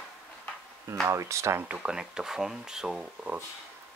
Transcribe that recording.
Now it's time to connect the phone. So